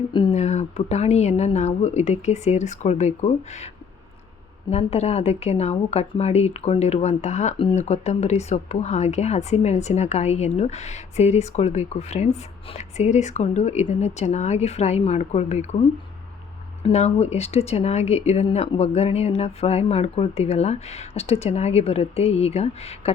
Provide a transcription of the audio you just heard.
ಪುಟಾಣಿಯನ್ನು ನಾವು ಇದಕ್ಕೆ ಸೇರಿಸ್ಕೊಳ್ಬೇಕು. ನಂತರ ಅದಕ್ಕೆ ನಾವು ಕಟ್ ಮಾಡಿ ಇಟ್ಕೊಂಡಿರುವಂತಹ ಕೊತ್ತಂಬರಿ ಸೊಪ್ಪು ಹಾಗೆ ಹಸಿಮೆಣಸಿನಕಾಯಿಯನ್ನು ಸೇರಿಸ್ಕೊಳ್ಬೇಕು ಫ್ರೆಂಡ್ಸ್. ಸೇರಿಸ್ಕೊಂಡು ಇದನ್ನು ಚೆನ್ನಾಗಿ ಫ್ರೈ ಮಾಡ್ಕೊಳ್ಬೇಕು. ನಾವು ಎಷ್ಟು ಚೆನ್ನಾಗಿ ಇದನ್ನು ಒಗ್ಗರಣೆಯನ್ನು ಫ್ರೈ ಮಾಡ್ಕೊಳ್ತೀವಲ್ಲ, ಅಷ್ಟು ಚೆನ್ನಾಗಿ ಬರುತ್ತೆ. ಈಗ.